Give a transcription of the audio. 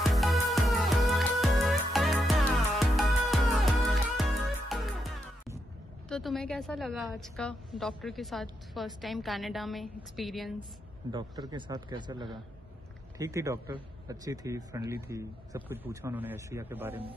तो तुम्हें कैसा लगा आज का डॉक्टर के साथ फर्स्ट टाइम कनाडा में एक्सपीरियंस? डॉक्टर के साथ कैसा लगा? ठीक थी डॉक्टर, अच्छी थी, फ्रेंडली थी, सब कुछ पूछा उन्होंने ऐश्वर्या के बारे में।